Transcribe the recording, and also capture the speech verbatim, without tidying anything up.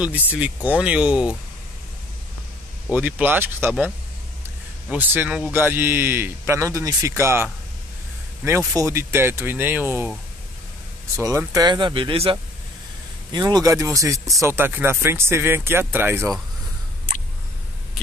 De silicone ou, ou de plástico, tá bom? Você no lugar de, para não danificar nem o forro de teto e nem o sua lanterna, beleza? E no lugar de você soltar aqui na frente, você vem aqui atrás, ó.